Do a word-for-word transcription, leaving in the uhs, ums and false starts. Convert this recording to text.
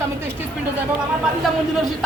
আমি তো স্টেজ পিন্ডে এবং আমার বাতিজা মঞ্জুর।